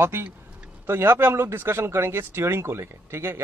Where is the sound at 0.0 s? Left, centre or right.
Right.